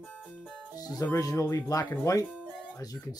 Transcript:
This is originally black and white, as you can